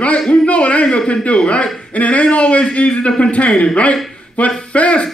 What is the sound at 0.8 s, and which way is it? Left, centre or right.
A man's voice, left.